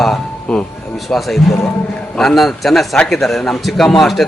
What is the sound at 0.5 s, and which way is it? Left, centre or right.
A man's voice, centre.